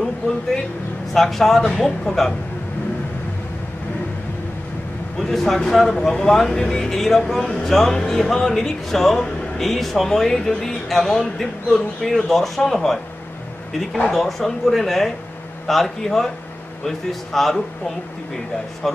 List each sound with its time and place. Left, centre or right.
1.1 s speech: centre
5.3 s speech: centre
14.1 s speech: centre
18.8 s speech: centre